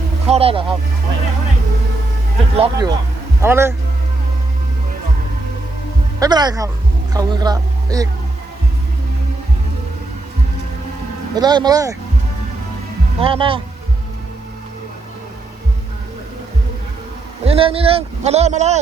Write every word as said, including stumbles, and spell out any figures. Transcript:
เข้าได้เหรอครับ ติดล็อกอยู่ เอามาเลย ไม่เป็นไรครับ ขอบคุณครับ อีก ไปเลย มาเลย มามา นิดนึงนิดนึงมาเลย มาเลย